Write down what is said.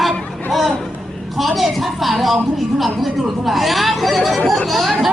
เออขอเดชะฝ่าละอองธุลีทุลังทุเรศทุลังทุลาย เดี๋ยวเขายังไม่ได้พูดเลย